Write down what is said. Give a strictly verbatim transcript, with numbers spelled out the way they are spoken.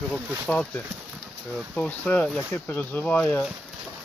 Описати то все, яке переживає.